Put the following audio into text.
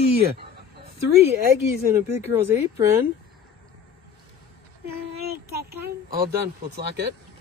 Three Eggies in a big girl's apron. All done. Let's lock it.